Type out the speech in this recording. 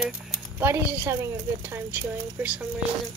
Buddy's just having a good time chewing for some reason.